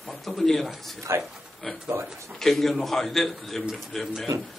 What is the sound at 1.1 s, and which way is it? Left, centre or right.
Speech, right.